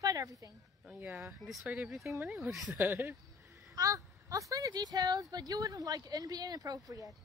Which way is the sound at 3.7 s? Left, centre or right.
Right.